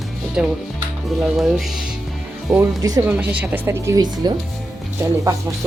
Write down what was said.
এটা ওর দোলার বয়স, ওর ডিসেম্বর মাসের 27 তারিখে হয়েছিল, তাহলে 5 মাস।